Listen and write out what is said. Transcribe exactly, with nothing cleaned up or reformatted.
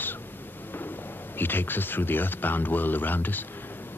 He takes us through the earthbound world around us.